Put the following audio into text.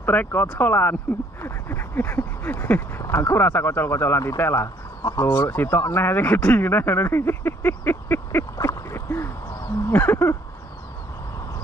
Trek kocolan. Aku rasa kocol-kocolan titik lah. Lu sitok neh sing gedhi ngene ngono kuwi.